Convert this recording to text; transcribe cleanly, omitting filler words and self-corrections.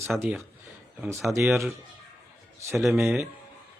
সাদিয়া, এবং সাদিয়ার ছেলে মেয়ে।